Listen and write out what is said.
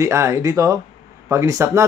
Dito, pag ni-stop natin,